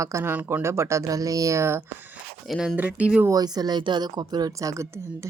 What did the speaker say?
ಹಾಕೋಣ ಅಂದ್ಕೊಂಡೆ, ಬಟ್ ಅದರಲ್ಲಿ ಏನಂದರೆ TV voice ಎಲ್ಲ ಐತೆ, ಅದು ಕಾಪಿರೈಟ್ಸ್ ಆಗುತ್ತೆ ಅಂತ.